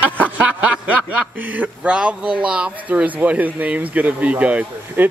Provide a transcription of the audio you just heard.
Rob the Lobster is what his name's gonna be, guys.